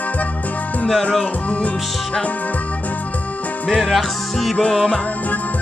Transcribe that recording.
در آغوشم برقصی با من.